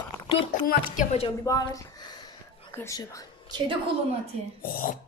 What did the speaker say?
Dur, kumatik yapacağım bir bağır. Arkadaşlar bak. Kedi kulunati.